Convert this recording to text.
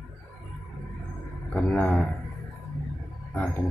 Karena